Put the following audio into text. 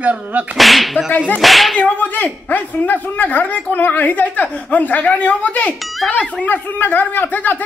रखी। तो कैसे झगड़ा नहीं होबो जी? हैं, सुन्ना सुन्ना घर में कोनो आही जाही त हम झगड़ा नहीं होबो जी? साला सुन्ना सुन्ना घर में आथे जाथे